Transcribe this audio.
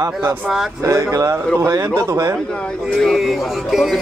De las matas. Sí, claro. Tu gente, tu gente. Y que